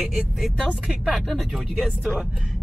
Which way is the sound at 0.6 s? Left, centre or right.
Right.